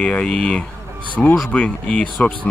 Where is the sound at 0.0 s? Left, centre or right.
Centre.